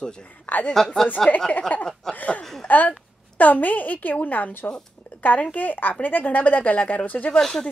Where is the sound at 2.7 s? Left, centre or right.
Left.